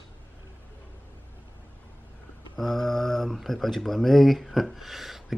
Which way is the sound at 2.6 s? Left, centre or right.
Centre.